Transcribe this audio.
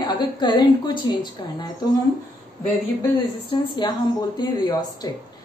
अगर करंट को चेंज करना है तो हम वेरिएबल रेजिस्टेंस या हम बोलते हैं रियोस्टेट।